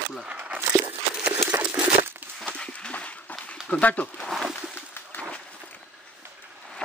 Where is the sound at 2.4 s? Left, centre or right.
Centre.